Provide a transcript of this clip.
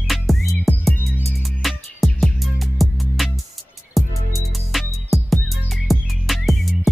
(no speech)